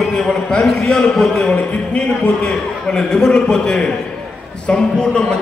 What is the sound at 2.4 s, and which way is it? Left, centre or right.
A man's voice, centre.